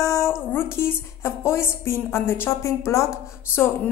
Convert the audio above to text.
Rookies have always been on the chopping block, so